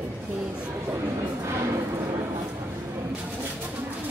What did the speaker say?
Please.